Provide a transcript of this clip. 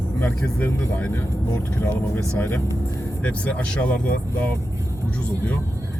Merkezlerinde de aynı. Board kiralama vesaire. Hepsi aşağılarda daha ucuz oluyor.